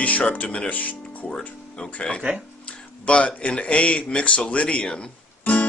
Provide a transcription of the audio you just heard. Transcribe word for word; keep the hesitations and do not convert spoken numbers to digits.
Sharp diminished chord, okay? Okay. But in A Mixolydian,